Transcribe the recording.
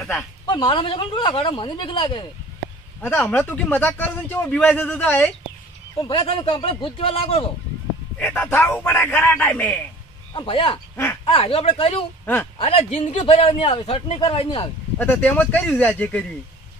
પણ મારા માં કોણ ડોળા કાઢે, મને બીક લાગે છે. હા, તો હમણાં તું કે મજાક કરો છો ને, ચેવો બીવાય છે તો આ. પણ ભૈયા, તમે કમ્પ્લેટ ભૂત જેવા લાગો છો. એ તો થવું પડે ખરા ટાઈમે. આમ ભૈયા, આ હજુ આપણે કર્યું. અરે જિંદગી ભર નહીં આવે, ચટણી કરવા નહીં આવે. હા, તો તેમ જ કર્યું છે, આજે કર્યું.